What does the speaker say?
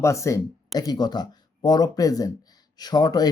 বা সেম, একই কথা। পর প্রেজেন্ট, শর্ট।